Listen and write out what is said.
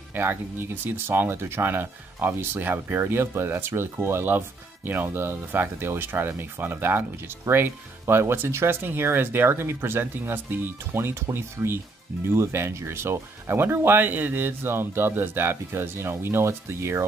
And you can see the song that they're trying to obviously have a parody of, but that's really cool. I love, you know, the fact that they always try to make fun of that, which is great. But what's interesting here is they are going to be presenting us the 2023 New Avengers. So I wonder why it is dubbed as that, because, you know, we know it's the year.